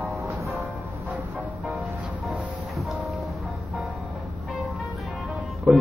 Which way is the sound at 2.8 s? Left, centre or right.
Centre.